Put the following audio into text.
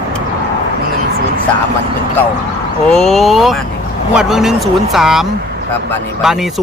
103 มันเป็น 9 โอ้ ประมาณนี้ครับ งวดเบิ่ง 103 ครับ บาดนี้ บาดนี้